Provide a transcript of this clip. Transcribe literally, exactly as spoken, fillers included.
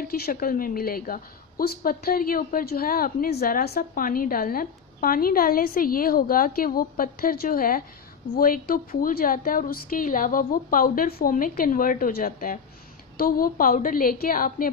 की शक्ल में मिलेगा। उस पत्थर के ऊपर जो है आपने ज़रा सा पानी डालना है। पानी डालने से ये होगा कि वो पत्थर जो है वो एक तो फूल जाता है और उसके अलावा वो पाउडर फॉर्म में कन्वर्ट हो जाता है। तो वो पाउडर लेके आपने।